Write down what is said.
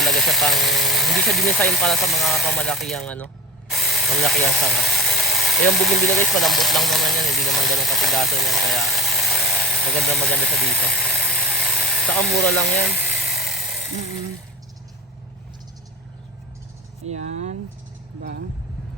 Talaga siya pang, hindi siya dinesign para sa mga pamalakihang ano, pamalakihang sanga. Eh, yung bougainvillea guys, malambot lang naman yan, hindi naman ganun katigasan yan, kaya maganda maganda siya dito. Saka mura lang yan. Ayan. Ba?